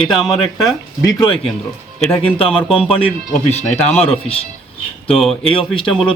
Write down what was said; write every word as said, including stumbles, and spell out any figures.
এটা আমার একটা বিক্রয় কেন্দ্র, এটা কিন্তু আমার কোম্পানির অফিস না, এটা আমার অফিস। তো এই অফিসটা মূলত।